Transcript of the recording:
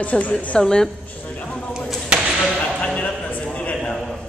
So limp. She's like, I don't know what. I tightened it up and I said, do that now.